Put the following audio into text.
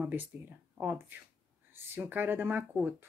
Besteira, óbvio. Se um cara da Makoto.